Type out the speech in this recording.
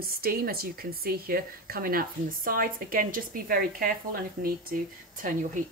Steam, as you can see here, coming out from the sides. Again, just be very careful, and if need to, turn your heat